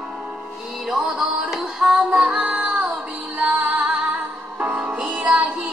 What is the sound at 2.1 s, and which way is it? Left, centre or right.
Female singing, centre.